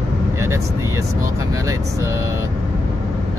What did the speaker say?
Yeah, that's the small camera. It's